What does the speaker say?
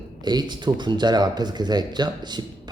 H2 분자량 앞에서 계산했죠?